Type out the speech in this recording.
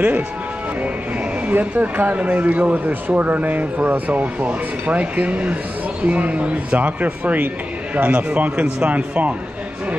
It is. You have to kind of maybe go with a shorter name for us old folks. Frankenstein's Dr. Freak and the Funkenstein Funk.